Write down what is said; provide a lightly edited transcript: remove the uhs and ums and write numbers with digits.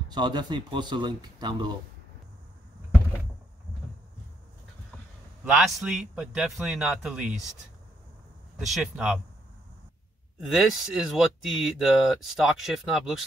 So I'll definitely post a link down below. Lastly, but definitely not the least, the shift knob. This is what the stock shift knob looks